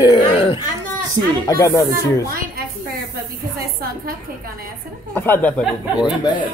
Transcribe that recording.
I'm not. I got nothing. Cheers. I'm not a wine expert, but because I saw cupcake on it, I said, okay. I've had that flavor before. It ain't bad.